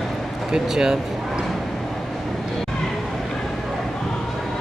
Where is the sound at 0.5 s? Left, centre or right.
Centre.